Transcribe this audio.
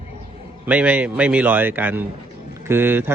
ไม่มีรอยการคือถ้า